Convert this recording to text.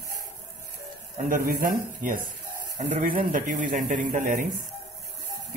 Under vision, yes. Under vision, the tube is entering the larynx.